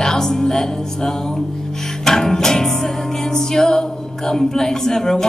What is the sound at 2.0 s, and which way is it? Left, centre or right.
Music, centre.